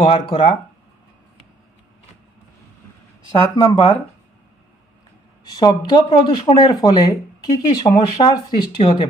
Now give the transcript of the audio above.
ব্যবহার করা। 7 নাম্বার, শব্দ প্রদূষণের ফলে কি কি সমস্যার সৃষ্টি হতে?